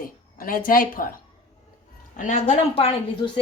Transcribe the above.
અને જાયફળ અને આ ગરમ પાણી લીધું છે.